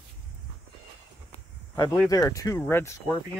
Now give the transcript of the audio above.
I believe there are two red scorpions.